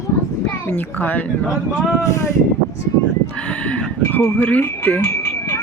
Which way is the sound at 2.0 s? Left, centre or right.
Left.